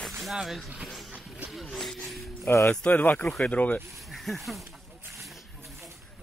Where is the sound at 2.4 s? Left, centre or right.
Left.